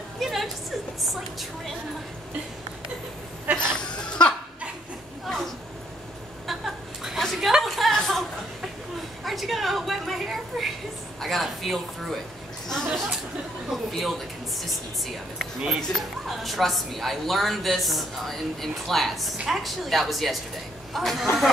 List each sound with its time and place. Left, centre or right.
0.2 s music: centre
1.0 s a woman's voice: centre
3.5 s speech: centre
3.8 s laughter: centre
5.2 s a sound: centre
9.2 s a sound: centre
11.1 s speech: centre
12.6 s a sound: centre
13.9 s a woman's voice: centre